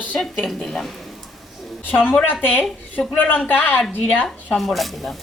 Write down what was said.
সর্ষের তেল দিলাম। সম্বরাতে শুকনো লঙ্কা আর জিরা সম্বরা দিলাম।